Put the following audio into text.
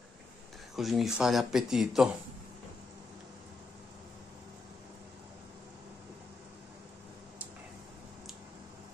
Così mi fa l'appetito.